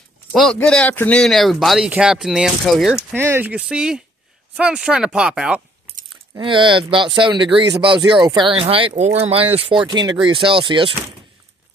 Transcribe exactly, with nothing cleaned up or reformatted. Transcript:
Well, good afternoon, everybody. Captain Namco here. And as you can see, sun's trying to pop out. Yeah, it's about seven degrees above zero Fahrenheit or minus fourteen degrees Celsius.